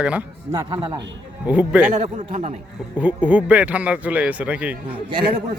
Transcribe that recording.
লাগে না? না, ঠান্ডা লাগে না। হুববে? জেলের কোনো ঠান্ডা নেই। হুববে ঠান্ডা চলে গেছে নাকি? হ্যাঁ, জেলের কোনো।